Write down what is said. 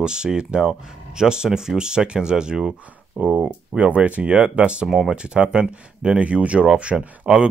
Will see it now just in a few seconds as we are waiting. Yeah, that's the moment it happened. Then a huge eruption. I will.